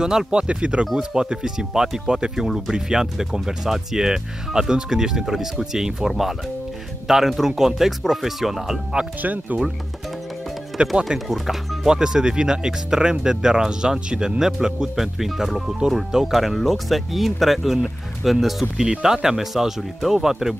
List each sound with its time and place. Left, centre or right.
0.0 s speech: centre
9.2 s speech: right
10.8 s speech: right
11.2 s speech: centre
14.4 s speech: centre